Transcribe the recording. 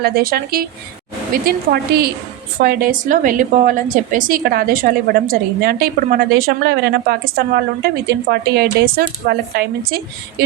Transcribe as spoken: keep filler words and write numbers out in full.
దేశానికి with in forty five డేస్లో వెళ్ళిపోవాలని చెప్పేసి ఇక్కడ ఆదేశాలు ఇవ్వడం జరిగింది. అంటే ఇప్పుడు మన దేశంలో ఎవరైనా పాకిస్తాన్ వాళ్ళు ఉంటే with in forty eight days వాళ్ళకి టైం ఇచ్చి.